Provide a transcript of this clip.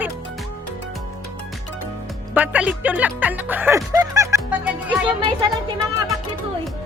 Basta lechon laktan ako. Isu maysa lang ti mangabak ditoy.